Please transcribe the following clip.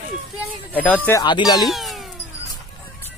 এটা হচ্ছে আদিল আলী।